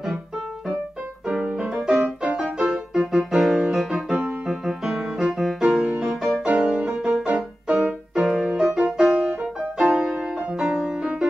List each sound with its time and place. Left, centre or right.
1.4 s music: centre
2.0 s music: centre
2.6 s music: centre
7.6 s music: centre
8.1 s music: centre